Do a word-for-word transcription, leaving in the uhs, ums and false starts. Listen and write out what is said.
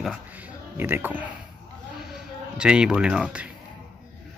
ये देखो, जय भोलेनाथ।